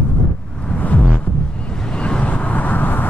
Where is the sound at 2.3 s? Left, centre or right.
Left.